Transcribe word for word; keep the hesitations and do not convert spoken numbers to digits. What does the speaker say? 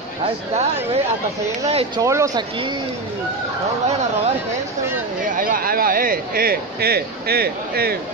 Ahí está, güey, hasta se llena de cholos aquí. No nos vayan a robar gente, güey. Ahí va, ahí va, eh, eh, eh, eh, eh.